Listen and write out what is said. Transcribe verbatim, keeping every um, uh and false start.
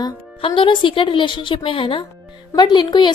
हम दोनों secret relationship में है ना। बट लिन को ये।